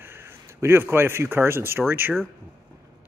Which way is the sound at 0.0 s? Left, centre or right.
Right.